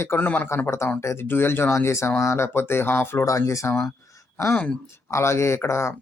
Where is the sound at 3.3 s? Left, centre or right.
Left.